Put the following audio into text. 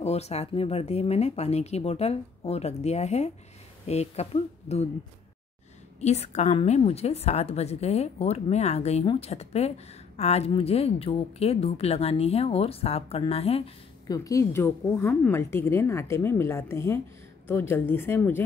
और साथ में भर दिए मैंने पानी की बोतल और रख दिया है 1 कप दूध। इस काम में मुझे 7 बज गए और मैं आ गई हूँ छत पे। आज मुझे जौ के धूप लगानी है और साफ़ करना है, क्योंकि जौ को हम मल्टीग्रेन आटे में मिलाते हैं। तो जल्दी से मुझे।